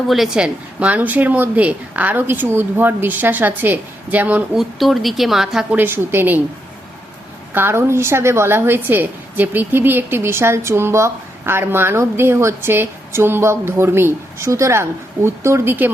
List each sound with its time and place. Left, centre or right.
0.1 s speech: centre
0.4 s a woman's voice: centre
4.5 s speech: centre
5.7 s a woman's voice: right
7.5 s a woman's voice: right